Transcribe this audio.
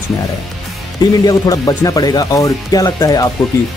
में आ रहा है। टीम इंडिया को थोड़ा बचना पड़ेगा। और क्या लगता है आपको कि